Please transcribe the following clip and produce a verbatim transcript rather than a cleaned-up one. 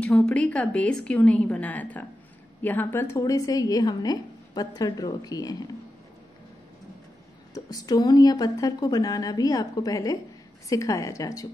झोपड़ी का बेस क्यों नहीं बनाया था। यहाँ पर थोड़े से ये हमने पत्थर ड्रॉ किए हैं। तो स्टोन या पत्थर को बनाना भी आपको पहले सिखाया जा चुका।